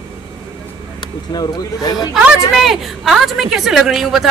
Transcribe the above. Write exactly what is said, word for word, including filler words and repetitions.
कुछ नहीं और कुछ। आज मैं आज मैं कैसे लग रही हूँ बता।